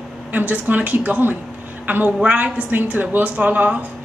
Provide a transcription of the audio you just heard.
I'm just going to keep going. I'm going to ride this thing till the wheels fall off.